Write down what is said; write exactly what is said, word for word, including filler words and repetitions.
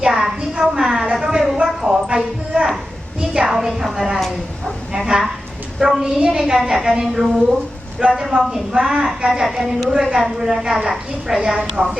อย่างที่เข้ามาแล้วก็ไม่รู้ว่าขอไปเพื่อที่จะเอาไปทำอะไร นะคะ ตรงนี้เนี่ยในการจัดการเรียนรู้ เราจะมองเห็นว่าการจัดการเรียนรู้โดยการบูรณาการหลักคิดปรัชญาของ